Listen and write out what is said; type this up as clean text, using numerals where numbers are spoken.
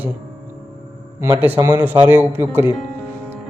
છે. માટે સમયનો સારો એવો ઉપયોગ કરીએ.